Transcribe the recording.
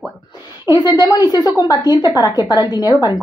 Bueno, encendemos el incienso combatiente ¿para qué? Para el dinero, para